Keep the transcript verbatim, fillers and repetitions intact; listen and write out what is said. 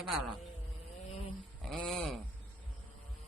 เปล่าหรอ เออ